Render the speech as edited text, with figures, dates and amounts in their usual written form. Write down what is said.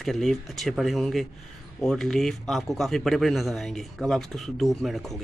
इसके लीफ अच्छे बड़े होंगे और लीफ आपको काफ़ी बड़े बड़े नज़र आएंगे कब आप इसको धूप में रखोगे।